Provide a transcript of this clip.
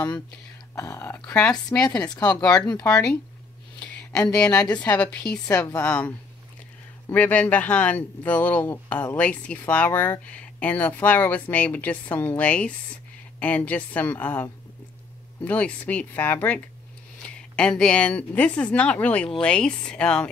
Craftsmith, and it's called Garden Party. And then I just have a piece of ribbon behind the little lacy flower. And the flower was made with just some lace and just some really sweet fabric. And then this is not really lace.